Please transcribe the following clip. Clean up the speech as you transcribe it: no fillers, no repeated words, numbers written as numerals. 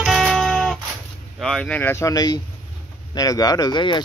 Rồi đây là Sony, đây là gỡ được cái.